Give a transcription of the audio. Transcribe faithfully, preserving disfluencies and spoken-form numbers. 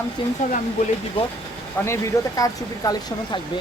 Change হবে আমি বলে দিব, কারণ এই ভিডিওতে কারচুপির কালেকশনও থাকবে।